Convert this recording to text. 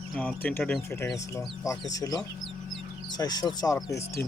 তিনটা ডিম ফেটে গেছিলো, বাকি ছিল 404 পিস ডিম।